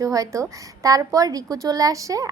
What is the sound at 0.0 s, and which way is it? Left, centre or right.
A woman's voice, right.